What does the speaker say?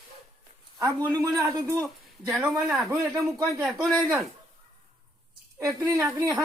આ બોલી મને આ તો તું જેનો મને આઘું એટલે હું કોઈ કહેતો નહીં તને. એકલી નાકની.